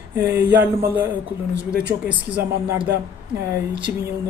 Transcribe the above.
Yerli malı kullanıyoruz. Bir de çok eski zamanlarda 2000 yılının